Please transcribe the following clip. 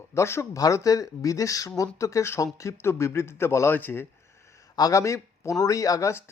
দর্শক, ভারতের বিদেশ মন্ত্রকের সংক্ষিপ্ত বিবৃতিতে বলা হয়েছে, আগামী 15ই আগস্ট।